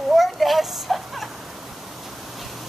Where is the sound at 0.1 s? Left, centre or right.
Centre.